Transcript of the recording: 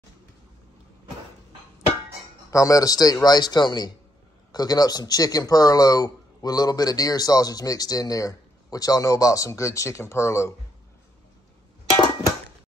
Palmetto State Rice Company, cooking up some chicken perlo with a little bit of deer sausage mixed in there. What y'all know about some good chicken perlo?